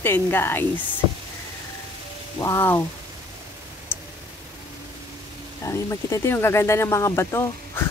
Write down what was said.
Guys. Wow. Dami makita din, ang gaganda ng mga bato.